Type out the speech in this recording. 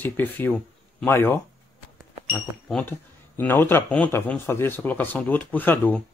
Esse perfil maior na ponta. E na outra ponta vamos fazer essa colocação do outro puxador.